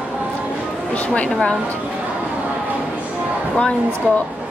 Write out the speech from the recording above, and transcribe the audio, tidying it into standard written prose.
Just waiting around. Ryan's got